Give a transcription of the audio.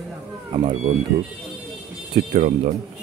আমার বন্ধু চিত্তরঞ্জন।